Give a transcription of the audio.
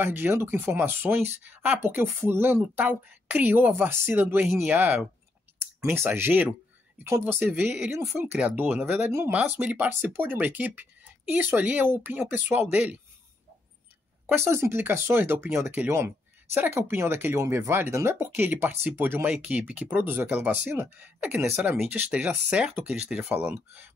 Bombardeando com informações. Ah, porque o fulano tal criou a vacina do RNA mensageiro. E quando você vê, ele não foi um criador. Na verdade, no máximo, ele participou de uma equipe. Isso ali é a opinião pessoal dele. Quais são as implicações da opinião daquele homem? Será que a opinião daquele homem é válida? Não é porque ele participou de uma equipe que produziu aquela vacina, é que necessariamente esteja certo o que ele esteja falando.